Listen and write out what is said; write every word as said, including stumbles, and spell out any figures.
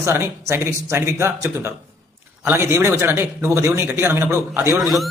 Scientific scientific గా చెప్తుంటారు. అలాగే దేవుడే వచ్చాడంటే, నువ్వు ఒక దేవుడిని గట్టిగా నమ్మినప్పుడు ఆ దేవుడు నీలో.